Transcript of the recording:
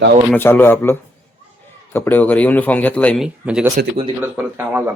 आवरणं चालू आहे आपलं. कपडे वगैरे, युनिफॉर्म घेतलाय मी, म्हणजे कसं तिकडून तिकडंच परत कामाला.